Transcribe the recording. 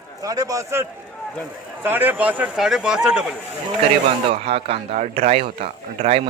62.5, 62.5, 62.5 double. शेतकरी बांधव, हा कांदा ड्राय होता. ड्राय.